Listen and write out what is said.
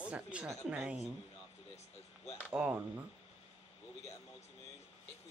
Snapchat name on. Will we get a multi-moon? If we